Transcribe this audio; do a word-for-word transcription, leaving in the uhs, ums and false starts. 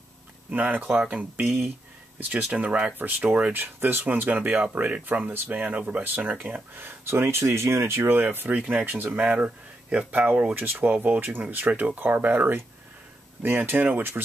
nine o'clock and B is just in the rack for storage. This one's gonna be operated from this van over by Center Camp. So in each of these units you really have three connections that matter. You have power, which is twelve volts. You can go straight to a car battery. The antenna, which